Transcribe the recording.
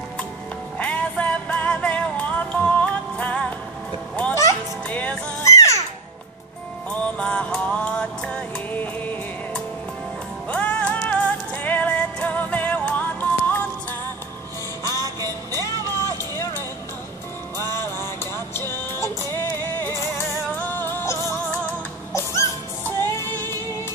Pass that by me one more time. One just isn't for my heart to hear. Oh, tell it to me one more time. I can never hear enough while I got you near. Oh, say.